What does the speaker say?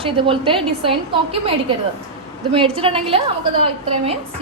പക്ഷേ ഇതുപോലത്തെ ഡിസൈൻ നോക്കി മേടിക്കരുത്. ഇത് മേടിച്ചിട്ടുണ്ടെങ്കിൽ നമുക്കത് ഇത്രയുമേ.